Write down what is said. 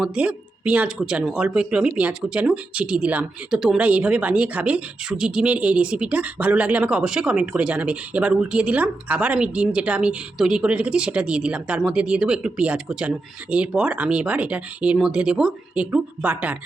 মধ্যে পেঁয়াজ কুচানো, অল্প একটু আমি পেঁয়াজ কুচানো ছিটিয়ে দিলাম। তো তোমরা এইভাবে বানিয়ে খাবে সুজি ডিমের এই রেসিপিটা। ভালো লাগলে আমাকে অবশ্যই কমেন্ট করে জানাবে। এবার উল্টিয়ে দিলাম, আবার আমি ডিম যেটা আমি তৈরি করে রেখেছি সেটা দিয়ে দিলাম। তার মধ্যে দিয়ে দেবো একটু পেঁয়াজ কুচানো। এরপর আমি এবার এটা এর মধ্যে দেবো একটু বাটার।